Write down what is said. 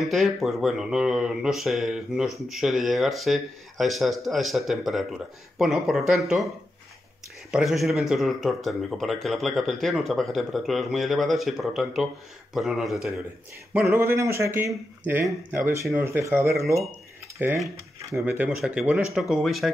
Pues bueno, no suele llegarse a esa temperatura. Bueno, por lo tanto, para eso sirve el interruptor térmico, para que la placa Peltier no trabaje a temperaturas muy elevadas y por lo tanto, pues no nos deteriore. Bueno, luego tenemos aquí, a ver si nos deja verlo, nos metemos aquí. Bueno, esto como veis aquí,